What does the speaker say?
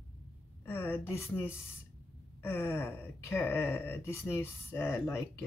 Disney's like.